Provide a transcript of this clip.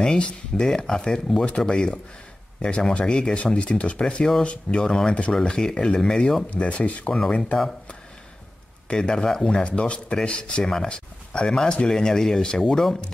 Tenéis de hacer vuestro pedido. Ya estamos aquí que son distintos precios. Yo normalmente suelo elegir el del medio, del 6,90, que tarda unas 2-3 semanas. Además, yo le añadiría el seguro.